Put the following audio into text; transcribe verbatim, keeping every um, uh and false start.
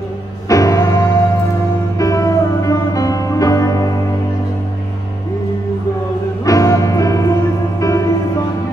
You grow.